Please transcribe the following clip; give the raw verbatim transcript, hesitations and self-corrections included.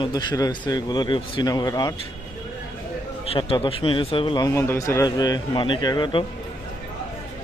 উদ্দেশ্যে রয়েছে glory of Srinagar আট, সাতটা দশ মিনিট হিসাবে। লালমোহন থেকে ছেড়ে আসবে মানিক এগারো।